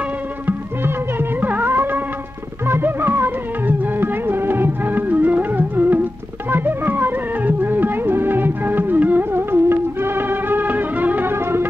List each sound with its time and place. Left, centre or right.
1.4 s music: right